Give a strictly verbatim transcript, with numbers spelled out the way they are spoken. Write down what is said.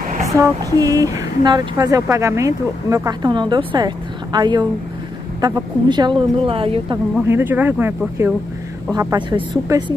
Só que na hora de fazer o pagamento, meu cartão não deu certo. Aí eu tava congelando lá e eu tava morrendo de vergonha, porque o, o rapaz foi super